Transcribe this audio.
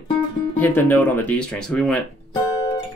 Hit the note on the D string. So we went.